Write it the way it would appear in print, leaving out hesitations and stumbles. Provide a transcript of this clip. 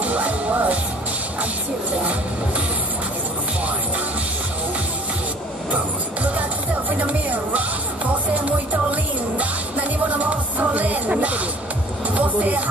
Who I was until then. Look at yourself in the mirror. Você é muito linda. 何者も恐れない。Você.